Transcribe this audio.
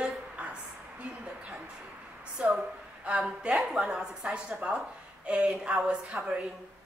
With us in the country. So that one I was excited about, and I was covering.